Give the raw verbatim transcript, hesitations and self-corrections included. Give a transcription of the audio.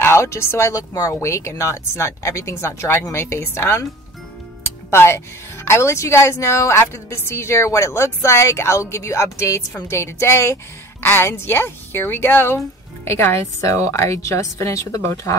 Out just so I look more awake and not, it's not everything's not dragging my face down. But I will let you guys know after the procedure what it looks like. I'll give you updates from day to day. And yeah, here we go. Hey guys, so I just finished with the Botox.